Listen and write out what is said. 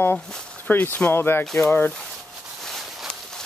It's a pretty small backyard.